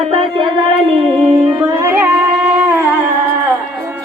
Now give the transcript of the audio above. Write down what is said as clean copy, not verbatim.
शेजारनी बऱ्या.